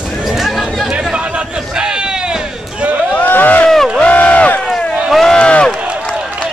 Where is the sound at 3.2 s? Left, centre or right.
Left.